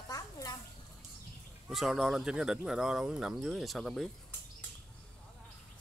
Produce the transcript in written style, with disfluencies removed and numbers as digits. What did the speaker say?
85. Sao đo lên trên cái đỉnh mà đo đâu nằm dưới thì sao ta biết?